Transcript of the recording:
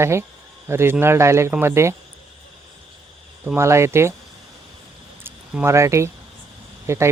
आहे. रिजनल डायलेक्टमध्ये तुम्हाला येथे मराठी हे टाईप.